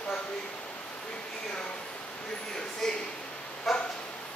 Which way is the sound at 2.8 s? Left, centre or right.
Centre.